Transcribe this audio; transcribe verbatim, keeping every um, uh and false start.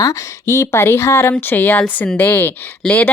ఈ పరిహారం చేయాల్సిందే. లేదా.